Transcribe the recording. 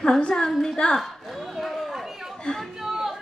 감사합니다.